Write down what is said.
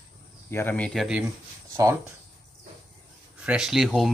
ইয়াত আমি এতিয়া দিম চল্ট, ফ্ৰেছলি হোম।